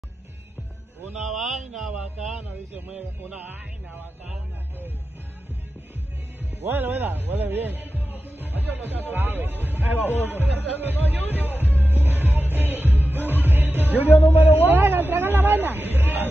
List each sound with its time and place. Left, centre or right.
1.2 s mantra: centre
2.9 s a man's voice: centre
3.3 s speech: right
6.6 s speech: right
11.8 s music: right
14.1 s a man's voice: left
14.7 s speech: right